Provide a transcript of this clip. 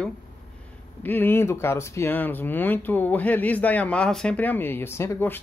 Lindo, cara, os pianos, muito. O release da Yamaha eu sempre amei, eu sempre gostei.